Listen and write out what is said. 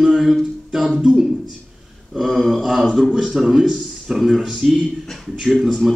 Так думать. А с другой стороны, со стороны России, человек насмотрелся.